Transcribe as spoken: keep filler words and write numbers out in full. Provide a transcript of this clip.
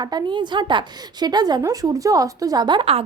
ঝাঁটা নিয়ে ঝাঁটাক, সেটা যেন সূর্য অস্ত যাবার আগে।